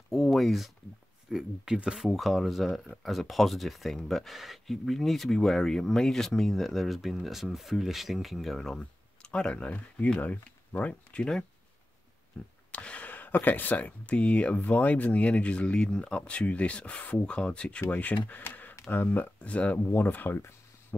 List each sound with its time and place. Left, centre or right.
0.1 s speech: centre
8.7 s speech: centre
12.4 s speech: centre
19.9 s speech: left